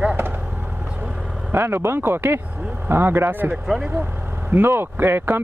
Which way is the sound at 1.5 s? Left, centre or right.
Right.